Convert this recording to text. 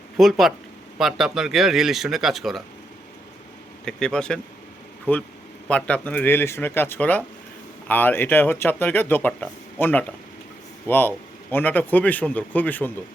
ফুল পাটটা আপনার গিয়ে রিয়েল স্টোনে কাজ করা, দেখতেই পাচ্ছেন। ফুল পাটটা আপনার রিয়েল স্টোনে কাজ করা। আর এটা হচ্ছে আপনার গিয়ে দোপাট্টা, ওড়নাটা। ওয়াও, ওড়নাটা খুবই সুন্দর, খুবই সুন্দর।